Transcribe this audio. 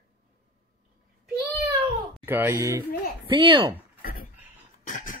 Pew! Kai. Pim.